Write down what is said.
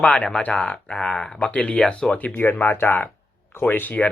บ้านเนี่ยมาจาก บัลแกเรีย ส่วนทีมเยือนมาจากโครเอเชีย